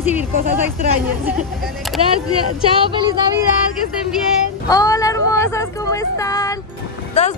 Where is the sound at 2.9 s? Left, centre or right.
Centre.